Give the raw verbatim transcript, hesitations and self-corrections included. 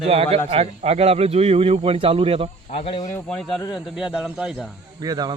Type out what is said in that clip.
જો આગળ આગ- આગળ આપણે જોયું એવું ને એવું પાણી ચાલુ રહેતો. આગળ એવું ને એવું પાણી ચાલુ રહે ને તો બે દાડામાં તો આવી જાય. બે દાડા.